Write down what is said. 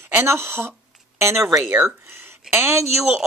and a rare. And you will